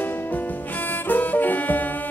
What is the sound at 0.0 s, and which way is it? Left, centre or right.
Music, left.